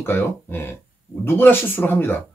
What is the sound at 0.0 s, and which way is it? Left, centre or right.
Speech, left.